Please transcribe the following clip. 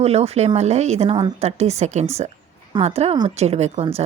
Low ಫ್ಲೇಮಲ್ಲೇ ಇದನ್ನು ಒಂದು 30 ಸೆಕೆಂಡ್ಸ್ ಮಾತ್ರ ಮುಚ್ಚಿಡಬೇಕು ಒಂದು.